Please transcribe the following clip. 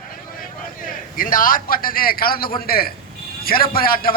இந்த ஆர்ப்பாட்டத்தை கலந்து கொண்டு சிறப்புரையாற்ற.